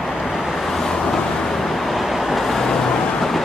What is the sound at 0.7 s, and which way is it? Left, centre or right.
Vehicle, centre.